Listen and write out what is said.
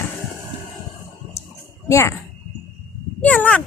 เนี่ย ราก